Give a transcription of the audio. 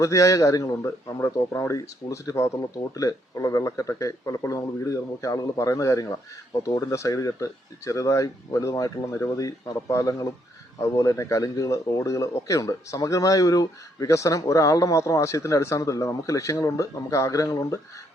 നിരവധിയായ കാര്യങ്ങളുണ്ട്. നമ്മുടെ തോപ്രാംകുടി സ്കൂൾ സിറ്റി ഭാഗത്തുള്ള തോട്ടിൽ ഉള്ള വെള്ളക്കെട്ടൊക്കെ പലപ്പോഴും നമ്മൾ വീട് കയറുമ്പോൾ ആളുകൾ പറയുന്ന കാര്യങ്ങളാണ്. അപ്പോൾ തോടിന്റെ സൈഡ് കെട്ട് ചെറുതായും വലുതുമായിട്ടുള്ള നിരവധി നടപ്പാലങ്ങളും അതുപോലെ തന്നെ കലുങ്കുകൾ, റോഡുകൾ ഒക്കെയുണ്ട്. സമഗ്രമായ ഒരു വികസനം ഒരാളുടെ മാത്രം ആശയത്തിന്റെ അടിസ്ഥാനത്തിലല്ല. നമുക്ക് ലക്ഷ്യങ്ങളുണ്ട്, നമുക്ക് ആഗ്രഹങ്ങളുണ്ട്.